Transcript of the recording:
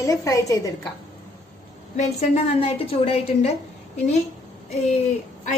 Fry ചെയ്തെടുക്കാം. വെളിച്ചെണ്ണ നന്നായിട്ട് ചൂടായിട്ടുണ്ട്. ഇനി ഈ